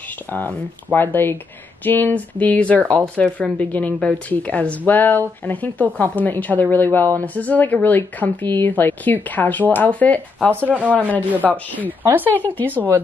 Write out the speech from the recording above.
Wide leg jeans. These are also from Beginning Boutique as well, and I think they'll complement each other really well. And this is like a really comfy, like cute casual outfit. I also don't know what I'm gonna do about shoes. Honestly, I think these would